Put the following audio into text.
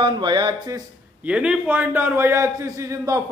On y-axis, any point on y-axis is in the